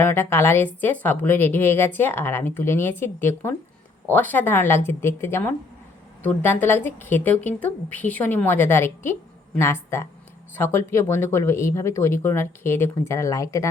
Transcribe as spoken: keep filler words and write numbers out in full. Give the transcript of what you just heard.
একটা কালার এসছে, সবগুলো রেডি হয়ে গেছে আর আমি তুলে নিয়েছি। দেখুন অসাধারণ লাগছে দেখতে, যেমন দুর্দান্ত লাগছে, খেতেও কিন্তু ভীষণই মজাদার একটি নাস্তা। সকল প্রিয় বন্ধু বলবো এইভাবে তৈরি করুন আর খেয়ে দেখুন। যারা লাইকটা ডান।